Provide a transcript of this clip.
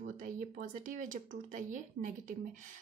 होता है, ये पॉजिटिव है, जब टूटता है ये नेगेटिव में।